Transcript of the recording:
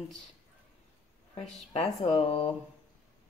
Fresh basil.